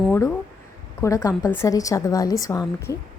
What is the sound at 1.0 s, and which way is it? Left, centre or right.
A woman's voice, centre.